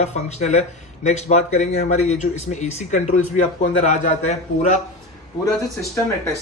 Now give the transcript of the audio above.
Functional है। Next बात करेंगे हमारे ये जो इसमें एसी कंट्रोल्स भी आपको अंदर आ जाता है, पूरा जो सिस्टम है।